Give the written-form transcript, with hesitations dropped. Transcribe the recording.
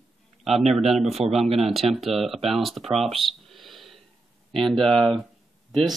I've never done it before, but I'm going to attempt to balance the props. And this